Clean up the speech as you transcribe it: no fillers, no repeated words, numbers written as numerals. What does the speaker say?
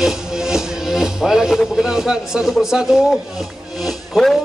Baiklah, kita perkenalkan satu persatu.